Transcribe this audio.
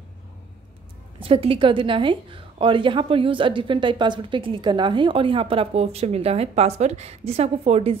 इस पर क्लिक कर देना है और यहाँ पर use a different type password पे क्लिक करना है। और यहाँ पर आपको ऑप्शन मिल रहा है पासवर्ड, जिसमें आपको 4